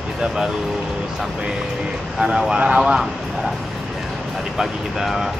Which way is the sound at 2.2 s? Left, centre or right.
Centre.